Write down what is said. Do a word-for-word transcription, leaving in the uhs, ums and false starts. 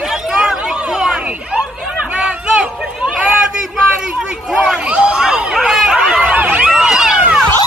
Start recording. Now look, everybody's recording. Everybody.